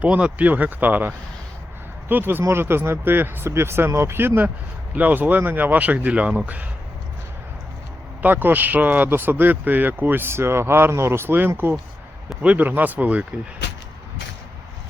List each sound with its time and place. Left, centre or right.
0.0 s speech: centre
8.2 s speech: right